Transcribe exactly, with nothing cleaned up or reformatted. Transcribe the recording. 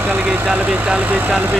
نکل گئی، چل وی، چل وی، چل وی۔